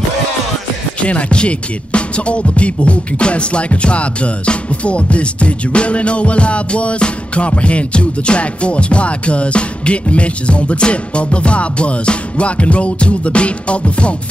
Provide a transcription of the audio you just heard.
Can I kick it? To all the people who can quest like a tribe does. Before this, did you really know what live was? Comprehend to the track for its why, cuz getting mentions on the tip of the vibe buzz. Rock and roll to the beat of the funk.